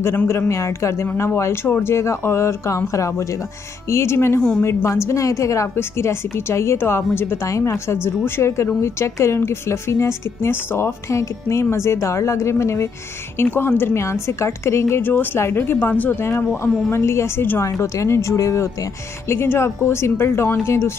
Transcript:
गरम गरम में ऐड कर दें, वरना वो ऑयल छोड़ जाएगा और काम ख़राब हो जाएगा। ये जी मैंने होममेड बंस बनाए थे। अगर आपको इसकी रेसिपी चाहिए तो आप मुझे बताएं, मैं आपके साथ ज़रूर शेयर करूँगी। चेक करें उनकी फ्लफीनेस, कितने सॉफ्ट हैं, कितने मज़ेदार लग रहे हैं बने हुए। इनको हम दरमियान से कट करेंगे। जो स्लाइडर के बंस होते हैं ना, वो अमूमनली ऐसे जॉइंट होते हैं, यानी जुड़े हुए होते हैं, लेकिन जो आपको सिंपल डॉन के दूसरे